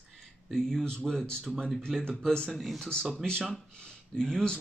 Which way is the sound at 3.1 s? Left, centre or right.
Centre.